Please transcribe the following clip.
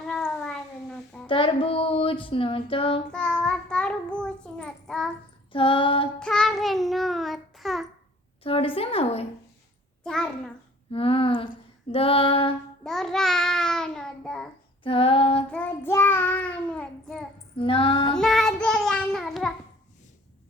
રવાનો ત. તરબૂચનો ત. ત તરબૂચનો ત. થ. થરનો થ. થડ શેમાં હોય? ઝારનો. હા. દ. દોરાનો દ. The. ધજાનો the. ન. ન દરિયાનો ર.